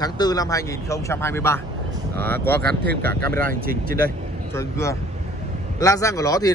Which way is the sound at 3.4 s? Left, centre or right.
Right.